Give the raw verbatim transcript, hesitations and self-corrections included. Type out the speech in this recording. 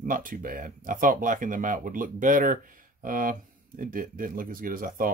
Not too bad. I thought blacking them out would look better. Uh, it did, didn't look as good as I thought.